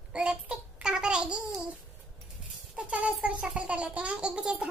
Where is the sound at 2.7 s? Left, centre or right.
Centre.